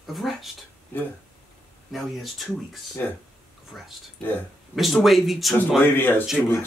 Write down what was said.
Of rest. Yeah. Now he has 2 weeks. Yeah. Of rest. Yeah. Mr. Wavy, 2 Mr. Wavy has 2 weeks.